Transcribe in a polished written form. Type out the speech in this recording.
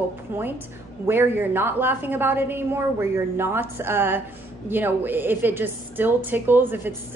A point where you're not laughing about it anymore, where you're not, you know, if it just still tickles, if it's